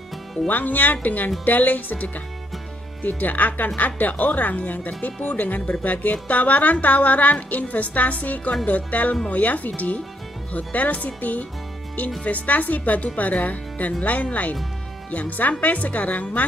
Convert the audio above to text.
uangnya dengan dalih sedekah. Tidak akan ada orang yang tertipu dengan berbagai tawaran-tawaran investasi kondotel Moyavidi, Hotel City, investasi batubara, dan lain-lain yang sampai sekarang